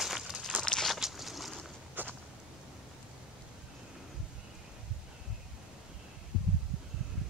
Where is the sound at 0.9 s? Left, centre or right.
Centre.